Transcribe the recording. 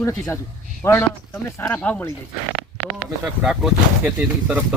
નથી જાજુ, પણ તમને સારા ભાવ મળી જાય છે. તો રમેશભાઈ, પ્રાકૃતિક ખેતી તરફ.